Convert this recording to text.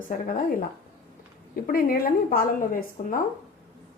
చూసారు కదా, ఇలా. ఇప్పుడు ఈ నీళ్ళని పాలల్లో వేసుకుందాం.